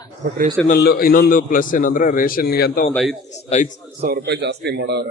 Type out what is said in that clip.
But ration ಅಲ್ಲೂ ಇನ್ನೊಂದು plus ಏನಂದ್ರೆ, ರೇಷನ್ಗೆ ಅಂತ ಒಂದು 5,000 ರೂಪಾಯಿ ಜಾಸ್ತಿ ಮಾಡವ್ರೆ.